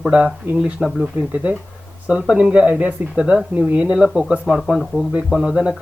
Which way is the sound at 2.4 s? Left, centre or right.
Centre.